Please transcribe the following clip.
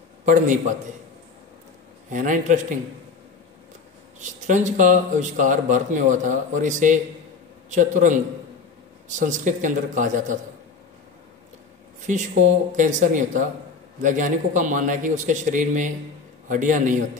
पढ़ नहीं पाते। है ना इंटरेस्टिंग। शतरंज का आविष्कार भारत में हुआ था और इसे चतुरंग संस्कृत के अंदर कहा जाता था। फिश को कैंसर नहीं होता। वैज्ञानिकों का मानना है कि उसके शरीर में हड्डियां नहीं होती।